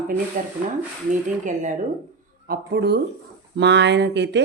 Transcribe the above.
Company తరఫున మీటింగ్కి వెళ్ళాడు. అప్పుడు మా ఆయనకైతే.